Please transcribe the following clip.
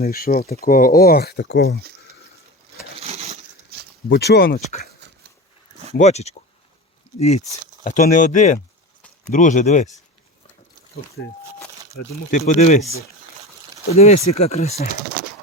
Знайшов такого, ох, такого бочоночка. Бочечку. Дивіться. А то не один. Друже, дивись. Ух ти. Я думав, Ти подивись. Подивись, яка краса.